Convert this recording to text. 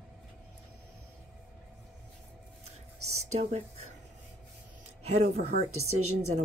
Stoic, head over heart decisions and a